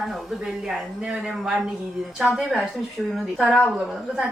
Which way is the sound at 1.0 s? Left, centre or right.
Centre.